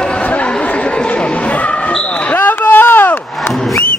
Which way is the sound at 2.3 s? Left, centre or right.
Left.